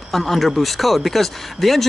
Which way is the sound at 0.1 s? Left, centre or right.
Centre.